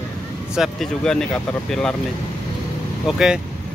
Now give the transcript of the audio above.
Safety juga nih Caterpillar nih. Oke.